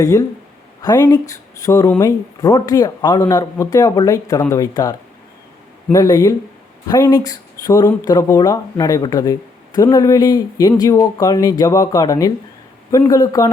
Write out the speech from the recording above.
நெல்லையில் ஹைனிக்ஸ் ஷோரூமை ரோட்டரி ஆளுநர் முத்தையா பிள்ளை திறந்து வைத்தார். நெல்லையில் ஹைனிக்ஸ் ஷோரூம் திறப்பு விழா நடைபெற்றது. திருநெல்வேலி NGO colony Jaba கார்டனில் பெண்களுக்கான.